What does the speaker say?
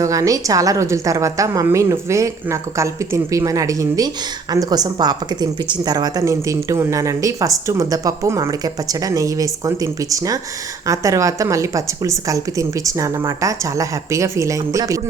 కానీ చాలా రోజుల తర్వాత మమ్మీ నువ్వే నాకు కలిపి తినిపించమని అడిగింది. అందుకోసం పాపకి తినిపించిన తర్వాత నేను తింటూ ఉన్నానండి. ఫస్ట్ ముద్దపప్పు మామిడికాయ పచ్చడి నెయ్యి వేసుకొని తినిపించిన, ఆ తర్వాత మళ్ళీ పచ్చి పులుసు కలిపి తినిపించిన అన్నమాట. చాలా హ్యాపీగా ఫీల్ అయింది.